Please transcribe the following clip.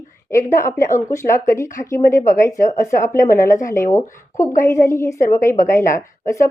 एकदा आपल्या अंकुशला कधी खाकीमध्ये बघायचं असं आपल्या मनाला झालंय हो. खूप घाई झाली हे सर्व काही बघायला असं.